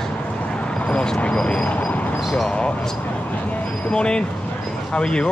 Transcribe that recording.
What else have we got here? We've got... Good morning. How are you?